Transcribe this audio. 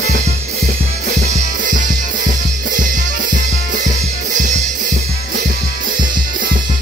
(no speech)